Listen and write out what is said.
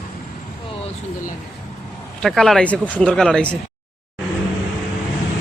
ও, সুন্দর লাগে। একটা কালার আইছে, খুব সুন্দর কালার আইছে।